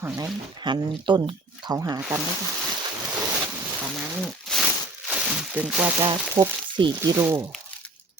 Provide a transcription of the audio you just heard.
ฝั่งนั้นหันต้นเขาหากันแล้วจ้ะ ประมาณนี้ จนกว่าจะครบ4 กิโล